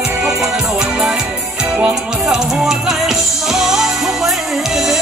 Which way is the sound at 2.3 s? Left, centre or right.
Centre.